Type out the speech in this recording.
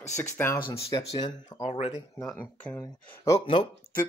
6,000 steps in already, not in counting. Oh, nope.